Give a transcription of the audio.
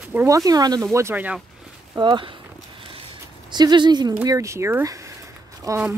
We're walking around in the woods right now. See if there's anything weird here.